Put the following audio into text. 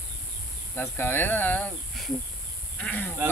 Las cabezas.